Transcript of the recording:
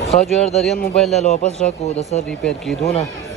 ښه جو یار، درین موبایل له واپس راکو د سر ریپیر کیدونه.